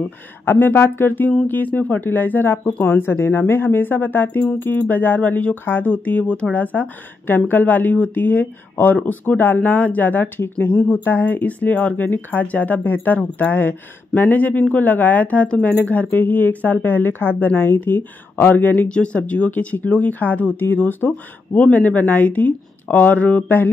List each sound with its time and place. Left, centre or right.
0.5 s speech: left
18.9 s speech: centre